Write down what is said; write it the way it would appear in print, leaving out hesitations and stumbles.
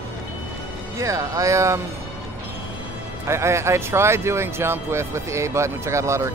Yeah, I tried doing jump with the A button, which I got a lot of